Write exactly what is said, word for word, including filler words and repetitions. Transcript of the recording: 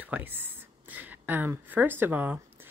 Twice. Um, first of all,